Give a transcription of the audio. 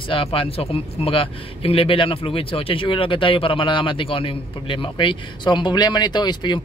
Fan. So kumbaga yung level lang ng fluid. So change oil agad tayo para malaman natin kung ano yung problema, okay? So ang problema nito is yung